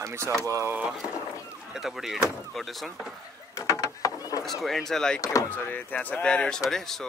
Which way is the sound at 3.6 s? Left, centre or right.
Left.